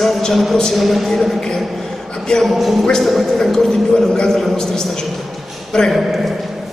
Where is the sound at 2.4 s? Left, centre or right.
Centre.